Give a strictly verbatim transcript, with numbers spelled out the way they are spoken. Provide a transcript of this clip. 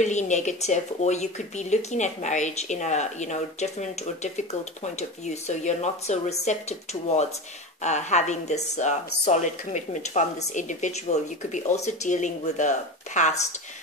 Negative, or you could be looking at marriage in a, you know, different or difficult point of view, so you're not so receptive towards uh, having this uh, solid commitment from this individual. You could be also dealing with a past.